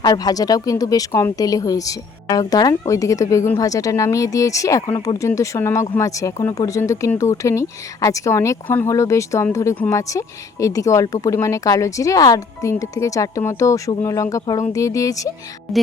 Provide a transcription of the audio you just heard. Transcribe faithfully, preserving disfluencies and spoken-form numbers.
আর ভাজাটাও কিন্তু বেশ কম তেলে হয়েছে। যাই হোক দাঁড়ান, ওইদিকে তো বেগুন ভাজাটা নামিয়ে দিয়েছি। এখনও পর্যন্ত সোনামা ঘুমাচ্ছে, এখনও পর্যন্ত কিন্তু ওঠেনি। আজকে অনেকক্ষণ হলো বেশ দম ধরে ঘুমাচ্ছে। এদিকে অল্প পরিমাণে কালো জিরে আর তিনটে থেকে চারটে মতো শুকনো লঙ্কা ফোড়ন দিয়ে দিয়েছি।